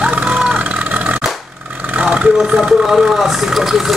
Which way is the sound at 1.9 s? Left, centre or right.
Right.